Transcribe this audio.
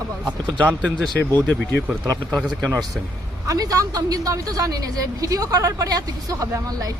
আপনি তো জানতেন যে সে বউ দিয়ে ভিডিও করে, তাহলে আপনি তার কাছে কেন আসছেন? আমি জানতাম, কিন্তু আমি তো জানি না যে ভিডিও করার পরে এত কিছু হবে আমার লাইফ।